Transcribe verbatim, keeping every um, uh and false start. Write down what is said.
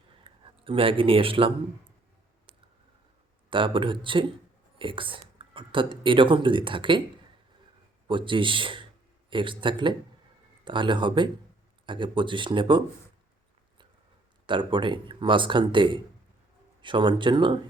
আমি আগে নিয়ে আসলাম, তারপরে হচ্ছে এক্স। অর্থাৎ এরকম যদি থাকে পঁচিশ এক্স থাকলে তাহলে হবে আগে পঁচিশ নেব, তারপরে মাঝখানতে সমান চিহ্ন।